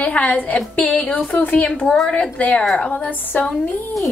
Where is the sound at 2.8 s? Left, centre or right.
Left.